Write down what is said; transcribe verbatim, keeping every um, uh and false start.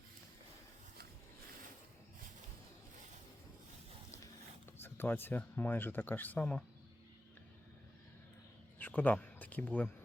Тут ситуація майже така ж сама. Шкода, такі були.